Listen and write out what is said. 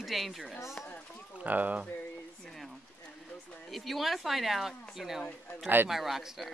Dangerous. Oh. You know. If you want to find out, you know, drink my Rockstar.